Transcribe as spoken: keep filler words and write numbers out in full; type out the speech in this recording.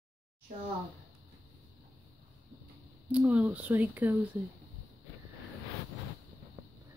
Job. Oh, it looks very cozy.